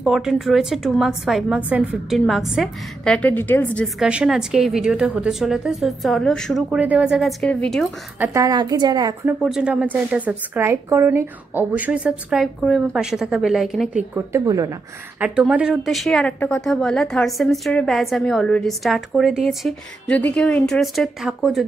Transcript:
Important রয়েছে 2 marks, 5 marks and 15 মার্কসের, তার একটা ডিটেলস ডিসকাশন আজকে এই ভিডিওতে হতে চলেছে। তো চলো শুরু করে দেওয়া যাক আজকের ভিডিও। আর তার আগে যারা এখনও পর্যন্ত আমার চ্যানেলটা সাবস্ক্রাইব করোনি, অবশ্যই সাবস্ক্রাইব করো এবং পাশে থাকা বেল আইকনে ক্লিক করতে ভুলো না। আর তোমাদের উদ্দেশ্যে আর একটা কথা বলা, থার্ড সেমিস্টারের ব্যাচ আমি অলরেডি স্টার্ট করে দিয়েছি। যদি কেউ ইন্টারেস্টেড থাকো, যদি